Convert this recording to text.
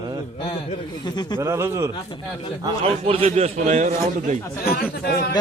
বেলাল হুজুর, আমার পরিচয় দিয়ে আসবো না, আমাদের যাই।